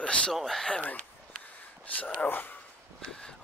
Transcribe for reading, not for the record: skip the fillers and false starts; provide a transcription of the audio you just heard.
Sort of heaven. So.